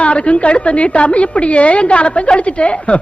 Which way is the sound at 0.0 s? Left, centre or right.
Left.